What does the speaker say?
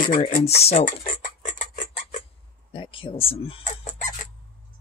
And soap. That kills them.